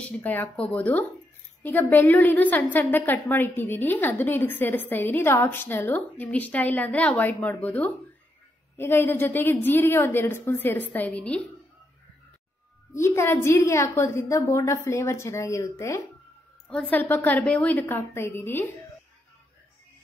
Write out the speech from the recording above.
ಮೆಣಸಿನ್ಕಾಯಿ ಹಾಕ್ಕೋಬೋದು. ಈಗ ಬೆಳ್ಳುಳ್ಳಿನೂ ಸಣ್ಣ ಸಣ್ಣದಾಗಿ ಕಟ್ ಮಾಡಿ ಇಟ್ಟಿದ್ದೀನಿ, ಅದನ್ನು ಇದಕ್ಕೆ ಸೇರಿಸ್ತಾ ಇದ್ದೀನಿ. ಇದು ಆಪ್ಷನಲ್ಲು, ನಿಮ್ಗೆ ಇಷ್ಟ ಇಲ್ಲ ಅಂದರೆ ಅವಾಯ್ಡ್ ಮಾಡ್ಬೋದು. ಈಗ ಇದ್ರ ಜೊತೆಗೆ ಜೀರಿಗೆ ಒಂದೆರಡು ಸ್ಪೂನ್ ಸೇರಿಸ್ತಾ ಇದ್ದೀನಿ. ಈ ಥರ ಜೀರಿಗೆ ಹಾಕೋದ್ರಿಂದ ಬೋಂಡ ಫ್ಲೇವರ್ ಚೆನ್ನಾಗಿರುತ್ತೆ. ಒಂದು ಸ್ವಲ್ಪ ಕರಿಬೇವು ಇದಕ್ಕೆ ಹಾಕ್ತಾ ಇದ್ದೀನಿ.